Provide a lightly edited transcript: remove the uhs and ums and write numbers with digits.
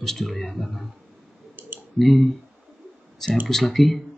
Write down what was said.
Hapus dulu ya, karena ini saya hapus lagi.